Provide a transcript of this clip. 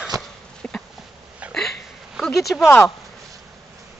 Go get your ball.